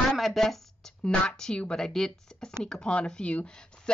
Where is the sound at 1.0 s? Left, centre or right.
Centre.